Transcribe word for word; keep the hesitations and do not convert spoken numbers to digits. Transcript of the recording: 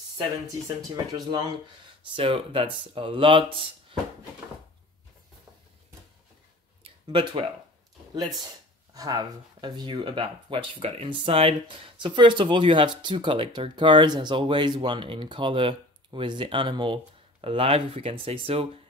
seventy centimeters long, so that's a lot. But well, let's have a view about what you've got inside. So first of all, you have two collector cards, as always, one in color with the animal alive, if we can say so,